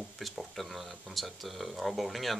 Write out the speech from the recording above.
I sporten på något sätt. Ja, bowling är